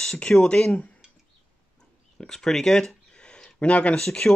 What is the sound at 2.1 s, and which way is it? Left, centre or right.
Speech, centre.